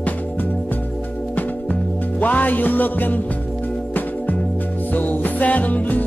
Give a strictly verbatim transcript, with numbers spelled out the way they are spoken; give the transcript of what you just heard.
Why you looking so sad and blue?